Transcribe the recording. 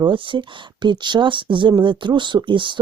Році під час землетрусу із.